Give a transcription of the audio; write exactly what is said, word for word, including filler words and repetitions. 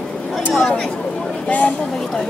Ha. Bayan tu bagi tahu.